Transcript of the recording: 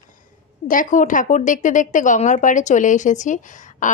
দেখো, ঠাকুর দেখতে দেখতে গঙ্গার পাড়ে চলে এসেছি।